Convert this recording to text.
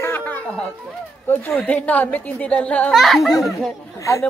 Ko Judy, namit hindi na lang. Ano?